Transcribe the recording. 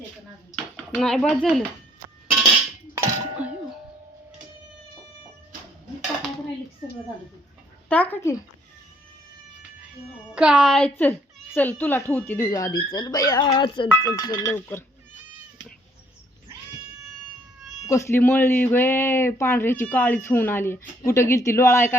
नाही, बाद झालं. टाका की काय. चल चल, तुला ठेवते दूध आधी. चल बया, चल चल चल लवकर. कसली मळली गे, पांढऱ्याची काळीच होऊन आली. कुठं गेलती लोळाय का?